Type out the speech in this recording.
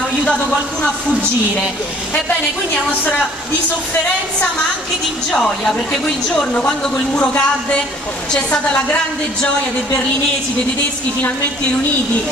Aiutato qualcuno a fuggire. Ebbene, quindi è una storia di sofferenza ma anche di gioia, perché quel giorno, quando quel muro cadde, c'è stata la grande gioia dei berlinesi, dei tedeschi finalmente riuniti.